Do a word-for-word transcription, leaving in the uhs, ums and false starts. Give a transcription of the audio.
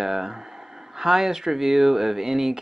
Uh, highest review of any.